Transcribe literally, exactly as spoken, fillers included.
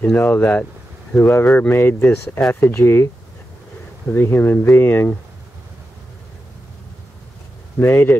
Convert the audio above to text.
To know that whoever made this effigy of a human being made it.